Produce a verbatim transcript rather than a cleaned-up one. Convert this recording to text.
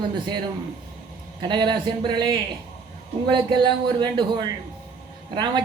வந்து சேரும். கடகராசி என்பர்களே, உங்களுக்கெல்லாம் ஒரு வேண்டுகோள். ராம.